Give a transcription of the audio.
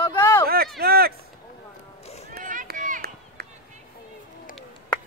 Go, go! Next, next!